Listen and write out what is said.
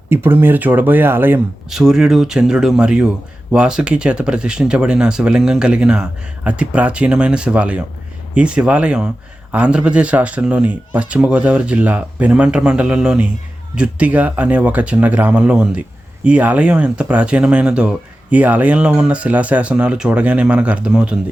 ఇప్పుడు మీరు చూడబోయే ఆలయం సూర్యుడు, చంద్రుడు మరియు వాసుకి చేత ప్రతిష్ఠించబడిన శివలింగం కలిగిన అతి ప్రాచీనమైన శివాలయం. ఈ శివాలయం ఆంధ్రప్రదేశ్ రాష్ట్రంలోని పశ్చిమ గోదావరి జిల్లా పెనుమంట్ర మండలంలోని జుత్తిగ అనే ఒక చిన్న గ్రామంలో ఉంది. ఈ ఆలయం ఎంత ప్రాచీనమైనదో ఈ ఆలయంలో ఉన్న శిలాశాసనాలు చూడగానే మనకు అర్థమవుతుంది.